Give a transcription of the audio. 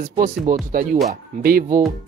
Possible tutajua mbivu.